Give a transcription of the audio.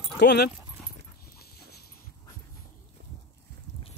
Go on then.